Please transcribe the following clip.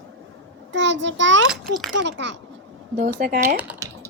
దోసకాయ, పిక్కరకాయ. దోసకాయ.